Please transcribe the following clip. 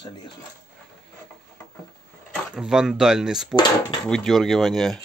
Вандальный способ выдергивания.